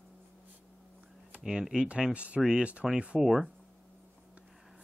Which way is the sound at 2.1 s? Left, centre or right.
Right.